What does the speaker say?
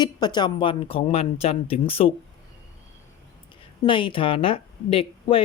ตประจำวันของมันจันทร์ถึงศุกร์ ในฐานะเด็กวัย